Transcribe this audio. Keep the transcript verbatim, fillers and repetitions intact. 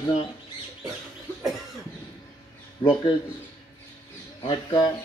ના બ્લોકેજ, હાડકા.